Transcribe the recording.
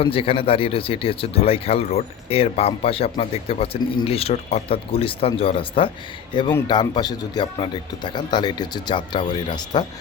যেখানে দাঁড়িয়ে রয়েছে এটি হচ্ছে ধোলাইখাল রোড। এর বাম পাশে আপনারা দেখতে পাচ্ছেন ইংলিশ রোড অর্থাৎ গুলিস্তান যাওয়ার রাস্তা, এবং ডান পাশে যদি আপনারা একটু তাকান তাহলে এটি হচ্ছে যাত্রাবাড়ি রাস্তা।